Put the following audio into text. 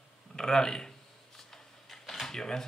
Rally. Y os voy a